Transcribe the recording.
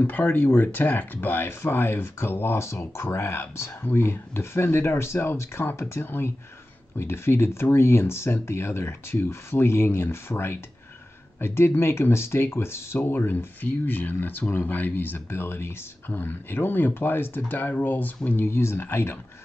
Party were attacked by 5 colossal crabs. We defended ourselves competently. We defeated 3 and sent the other 2 fleeing in fright. I did make a mistake with Solar Infusion. That's one of Ivy's abilities. It only applies to die rolls when you use an item.